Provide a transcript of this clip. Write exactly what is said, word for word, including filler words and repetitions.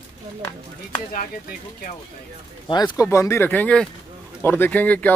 नीचे जाके देखो क्या होता है। हाँ, इसको बंद ही रखेंगे और देखेंगे क्या।